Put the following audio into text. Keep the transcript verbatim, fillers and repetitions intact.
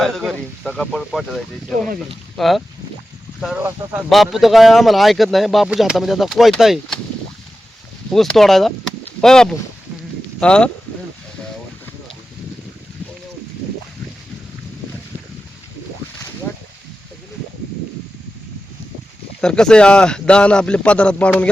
घरी सकाळ परत पाठे जायचे. हा? चार वाजता सात. बापू तर काय आम्हाला ऐकत नाही. बापूच्या हातामध्ये आता कोयता आहे ऊस तोडायचा. होय बापू? हा. तर कसं या दान आपले पदरात पाडून.